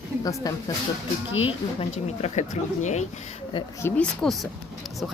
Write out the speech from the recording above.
Następne storczyki, już będzie mi trochę trudniej. Hibiskusy.